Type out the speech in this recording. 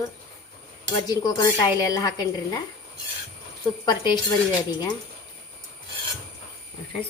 Virgin coconut oil ಎಲ್ಲ ಹಾಕೊಂಡ್ರಿಂದ super taste ಬಂದಿದೆ ಅದೀಗ. ಫ್ರೆಂಡ್ಸ್.